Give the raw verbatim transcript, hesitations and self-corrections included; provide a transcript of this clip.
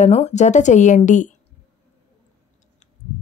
జత చెయ్యండి.